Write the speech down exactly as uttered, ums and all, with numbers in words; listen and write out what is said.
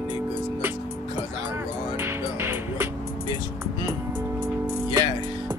Niggas nuts, cause I run the world, bitch. Mm. Yeah.